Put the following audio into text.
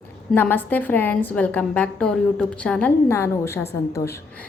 ನಮಸ್ತೆ friends, welcome back to our YouTube channel. ನಾನು ಉಷಾ ಸಂತೋಷ್.